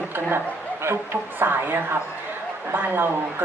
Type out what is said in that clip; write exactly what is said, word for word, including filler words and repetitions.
กันแบบทุกๆสายอะครับ บ้านเรา